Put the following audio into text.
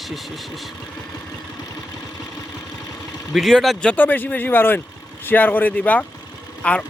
ইস, ইস, ইস। ভিডিওটা যত বেশি বেশি পারইন শেয়ার করি দিবা। আর।